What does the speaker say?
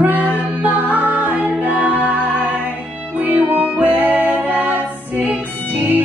Grandma and I, we were wed at 16.